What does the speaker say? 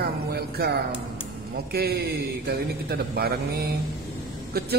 Welcome. Oke, kali ini kita ada barang nih. Kecil.